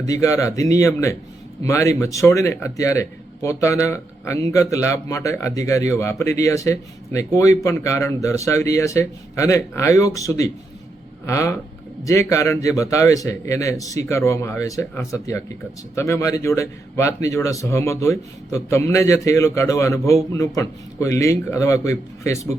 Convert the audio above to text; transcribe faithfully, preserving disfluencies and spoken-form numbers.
અધિકાર અધિનિયમને મારી મછોડીને અત્યારે પોતાના અંગત લાભ માટે અધિકારીઓ વાપરી રહ્યા છે અને કોઈ પણ કારણ દર્શાવી રહ્યા છે અને આયોગ સુધી આ જે કારણ જે બતાવે છે એને સ્વીકારવામાં આવે છે. આ સત્ય હકીકત છે. તમે મારી જોડે વાતની જોડે સહમત હોય તો તમને જે થયેલો કડવો અનુભવનું પણ કોઈ લિંક અથવા કોઈ ફેસબુક.